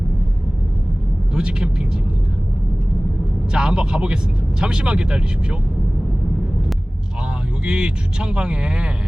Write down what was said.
노지 캠핑지입니다. 자, 한번 가보겠습니다. 잠시만 기다리십시오. 아, 여기 주찬강에